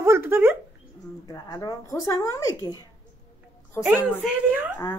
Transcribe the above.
Vuelto todavía? Claro, qusanwanmiki. ¿En serio? Ah.